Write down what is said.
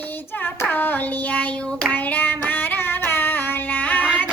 ચપલિયાયું ગાયડા મારા વાલા.